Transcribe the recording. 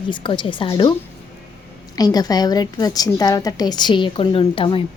తీసుకొచ్చేసాడు. ఇంకా ఫేవరెట్ వచ్చిన తర్వాత టేస్ట్ చేయకుండా ఉంటాము.